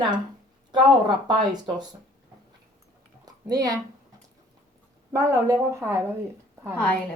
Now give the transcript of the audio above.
นะ Kaurapaistossa นี่ไง บ้านเราเรียกว่าพายป่ะพี่พาย พาย.